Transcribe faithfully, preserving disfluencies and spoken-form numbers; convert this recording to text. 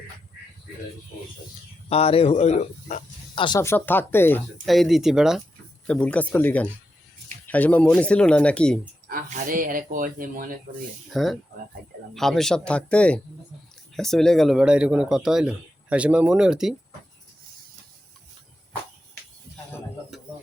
আরে আসাব সব থাকতে এই দিতি বেড়া, এ ভুল কাজ করলি কেন? হ্যাঁ সময় মনে ছিল না নাকি? আরে আরে কইছে মনে করি। হ্যাঁ, হাফেজ সব থাকতে হ্যাঁ চলে গেল বেড়া, এরকম কোনো কথা হইলো? হ্যাঁ সময় মনে হতি।